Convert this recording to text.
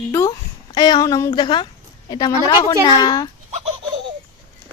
লাড্ডু, এই অহনা মুখ দেখা, এটা আমাদের অহনা।